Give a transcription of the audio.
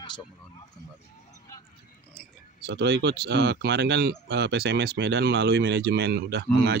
Besok melawan Pekanbaru. Satu lagi, Coach, kemarin kan PSMS Medan melalui manajemen udah mengajukan.